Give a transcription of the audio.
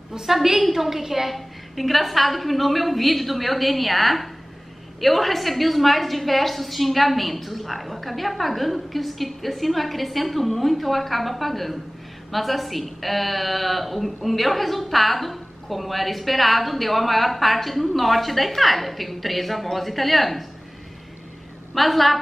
Vou saber então o que que é. Engraçado que no meu vídeo do meu DNA, eu recebi os mais diversos xingamentos lá. Eu acabei apagando porque os que assim não acrescentam muito, eu acabo apagando. Mas assim, o meu resultado, como era esperado, deu a maior parte no norte da Itália. Eu tenho 3 avós italianos. Mas lá